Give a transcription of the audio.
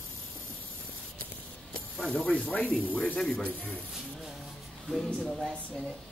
Wow, nobody's lighting. Where's everybody tonight? Waiting to the last minute.